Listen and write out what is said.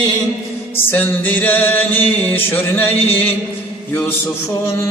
Sen direniş örneği, Yusuf'un.